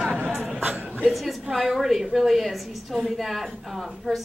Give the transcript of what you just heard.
It's his priority, it really is. He's told me that personally.